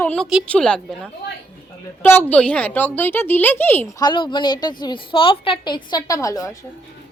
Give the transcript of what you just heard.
অন্য কিচ্ছু লাগবে না। টক দই, হ্যাঁ টক দইটা দিলে কি ভালো, মানে এটা সফট আর টেক্সচারটা ভালো আসে।